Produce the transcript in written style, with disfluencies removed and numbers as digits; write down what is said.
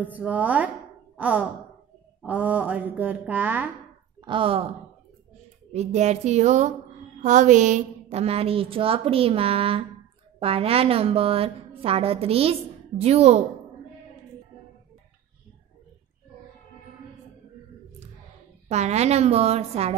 સ્વર અ, અ અજગર કા અ. વિદ્યાર્થીઓ, હવે તમારી ચોપડીમાં પાના નંબર 37 જુઓ. પાના નંબર